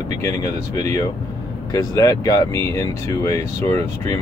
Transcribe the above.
The beginning of this video, because that got me into a sort of stream.